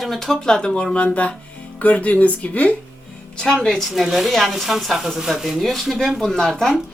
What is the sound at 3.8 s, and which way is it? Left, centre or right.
Speech, centre.